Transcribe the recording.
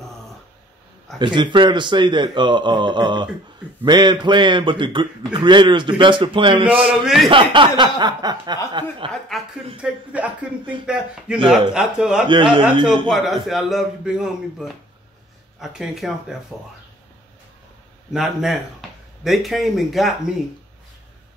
Is it fair to say that man planned, but the creator is the best of planners? You know what I mean? You know, I couldn't take that. I couldn't think that. You know, I told partner, I said, I love you, big homie, but I can't count that far. Not now. They came and got me.